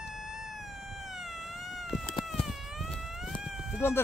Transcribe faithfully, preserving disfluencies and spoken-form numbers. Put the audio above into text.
Wygląda